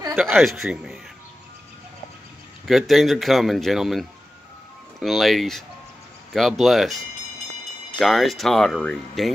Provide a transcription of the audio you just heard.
The ice cream man. Good things are coming, gentlemen and ladies. God bless. Guys Tottery. Ding.